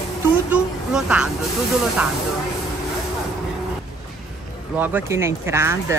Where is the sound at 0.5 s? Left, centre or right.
Centre.